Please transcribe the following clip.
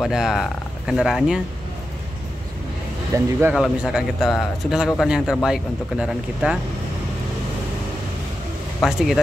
Pada kendaraannya. Dan juga kalau misalkan kita sudah lakukan yang terbaik untuk kendaraan kita, pasti kita